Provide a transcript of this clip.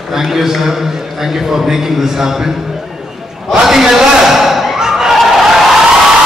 Thank you, sir. Thank you for making this happen. பாத்தீங்களா?